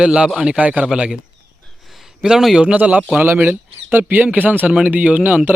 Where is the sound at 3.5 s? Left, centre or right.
Right.